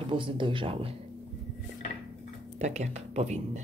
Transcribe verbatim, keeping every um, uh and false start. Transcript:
Arbuzy dojrzały. Tak jak powinny.